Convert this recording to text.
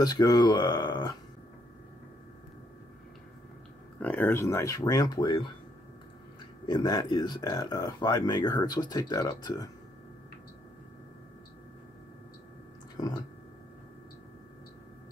Let's go, all right, there's a nice ramp wave, and that is at 5 megahertz. Let's take that up to, come on.